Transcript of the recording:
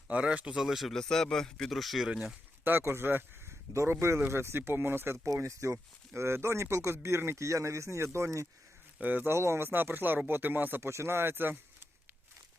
А решту залишив для себе під розширення. Також вже доробили вже всі, можна сказати, повністю донні пилкозбірники, є навісні, є донні. Загалом весна прийшла, роботи маса починається.